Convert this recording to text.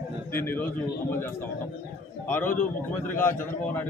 దీన్ని ఈరోజు అమలు చేస్తూ ఉన్నాం. ఆ రోజు ముఖ్యమంత్రిగా చంద్రబాబు నాయుడు.